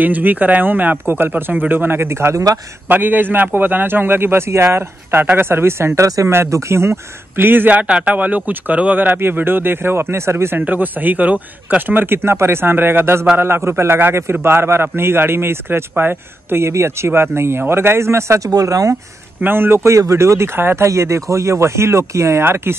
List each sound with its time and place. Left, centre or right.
0.0 s a man's voice: right
2.9 s a man's voice: right
6.0 s speech: right
6.3 s a man's voice: right
10.6 s a man's voice: right
18.5 s speech: right
19.4 s a man's voice: right